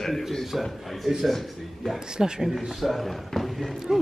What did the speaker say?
Slush room.